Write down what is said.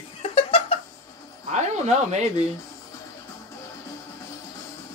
I don't know, maybe.